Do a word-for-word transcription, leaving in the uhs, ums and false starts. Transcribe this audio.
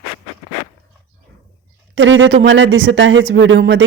तर इथे तुम्हाला दिसत आहेच व्हिडिओमध्ये.